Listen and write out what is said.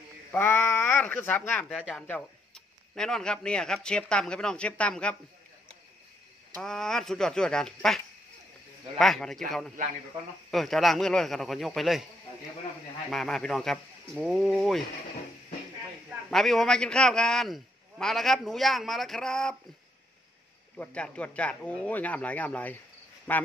ป๊าด คือสับงามแท้อาจารย์เจ้า แน่นอนครับ เนี่ยครับ เชฟตั้มครับพี่น้อง เชฟตั้มครับ ป๊าด สุดยอด สุดยอดอาจารย์ ไป ไป มาได้กินข้าวนะ ล้างนี่ไปก่อนเนาะ เออ เจ้าล้างมือเลย กันเอาคนยกไปเลย มา มาพี่น้องครับ โอ้ย มาพี่โอมากินข้าวกัน มาแล้วครับ หนูย่างมาแล้วครับ จวดจัด จวดจัด โอ้ย งามหลาย งามหลาย